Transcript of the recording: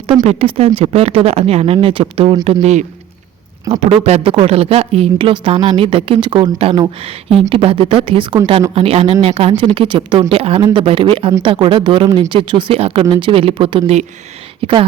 మొత్తం పెట్టిస్తా అని చెప్పారు కదా అని అనన్య చెప్తూ ఉంటుంది. అప్పుడు పెద్ద కోడలుగా ఈ ఇంట్లో స్థానాన్ని దక్కించుకుంటాను, ఈ ఇంటి బాధ్యత తీసుకుంటాను అని అనన్య కాంచనకి చెప్తూ ఉంటే ఆనంద భైరవి అంతా కూడా దూరం నుంచి చూసి అక్కడి నుంచి వెళ్ళిపోతుంది. ఇక.